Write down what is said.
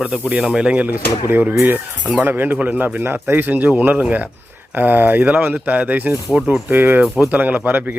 படுத்தக்கூடிய நம்ம இளைஞர்களுக்கு சொல்லக்கூடிய ஒரு அன்பான வேண்டுகோள் என்ன அப்படின்னா, தயவு செஞ்சு உணருங்க. இதெல்லாம் வந்து தயவு செஞ்சு போட்டு விட்டு பொதுத்தலங்களை பரப்பி.